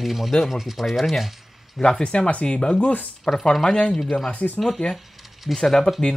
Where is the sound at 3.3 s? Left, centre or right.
Centre.